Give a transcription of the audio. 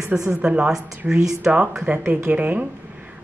This is the last restock that they're getting.